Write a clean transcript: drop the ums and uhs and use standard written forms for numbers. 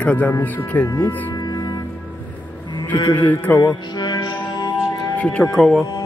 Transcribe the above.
Barykadami Sukiennic? Czy tu jej koło? Czy to koło?